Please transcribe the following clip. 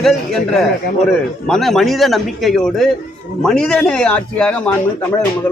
என்ற ஒரு மனித நம்பிக்கையோடு மனிதநேய ஆட்சியாக மாண்பு தமிழக முதல்வர்.